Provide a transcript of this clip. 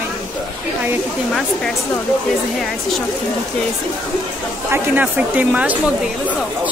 Aí aqui tem mais peças, ó, de R$ 13 esse shortinho de 13. Aqui na frente tem mais modelos, ó.